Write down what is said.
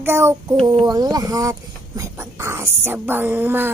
Gaw ko ang lahat, may pag-asa bang.